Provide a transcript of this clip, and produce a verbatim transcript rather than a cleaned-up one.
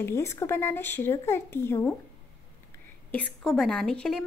चलिए इसको बनाना शुरू करती हूँ। इसको बनाने के लिए।